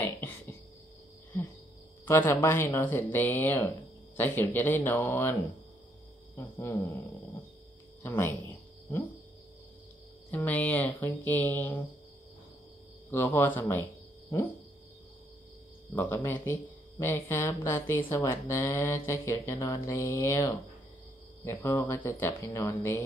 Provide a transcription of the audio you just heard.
ก็ทำบ้านให้นอนเสร็จแล้วชาเขียวจะได้นอน ทำไม ทำไมอ่ะคนเก่ง กลัวพ่อทำไม บอกกับแม่สิแม่ครับราตรีสวัสดิ์นะชาเขียวจะนอนแล้ว เดี๋ยวพ่อก็จะจับให้นอนแล้